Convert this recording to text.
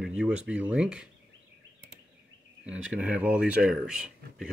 Your USB link, and it's going to have all these errors.